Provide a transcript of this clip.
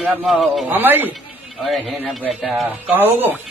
हाँ माई। अरे है ना बेटा। कहा होगो?